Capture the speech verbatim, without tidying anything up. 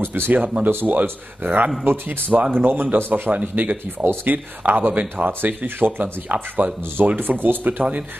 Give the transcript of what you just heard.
Bisher hat man das so als Randnotiz wahrgenommen, das wahrscheinlich negativ ausgeht. Aber wenn tatsächlich Schottland sich abspalten sollte von Großbritannien,